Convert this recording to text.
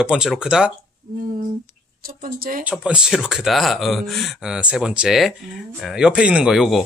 몇 번째로 크다? 첫 번째. 첫 번째로 크다. 세 번째. 옆에 있는 거 요거.